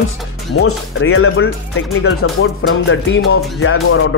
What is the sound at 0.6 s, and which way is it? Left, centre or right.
Speech, left.